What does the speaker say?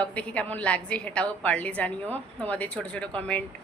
দেখে কেমন লাগছে সেটাও পারলে জানিও। তোমাদের ছোটো ছোটো কমেন্ট।